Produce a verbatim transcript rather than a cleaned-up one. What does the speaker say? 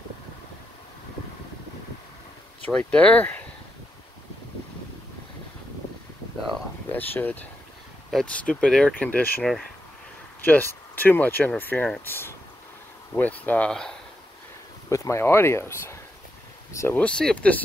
It's right there. No, that should, that stupid air conditioner, just too much interference with, uh, with my audios. So we'll see if this